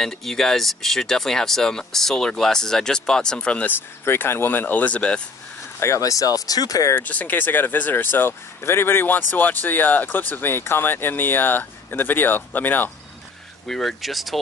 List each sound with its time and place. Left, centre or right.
0.0 s speech: centre
4.0 s speech: left; by 5.2 s centre
5.8 s speech: left
7.0 s speech: left
13.7 s speech: centre